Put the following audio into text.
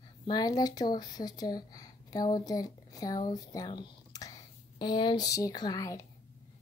My little sister fell down, and she cried.